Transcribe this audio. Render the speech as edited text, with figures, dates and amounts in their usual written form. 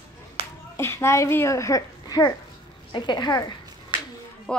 Not even hurt. Like it hurt. Well,